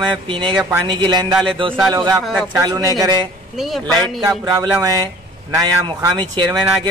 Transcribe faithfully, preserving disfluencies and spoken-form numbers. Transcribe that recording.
है, पीने के पानी की लाइन डाले दो साल हो गए, अब तक चालू नहीं करे। नहीं है। लाइट का प्रॉब्लम है ना, यहाँ मुकामी चेयरमैन आके।